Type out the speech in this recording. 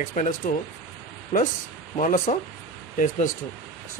X minus 2 plus modulus of x plus 2. So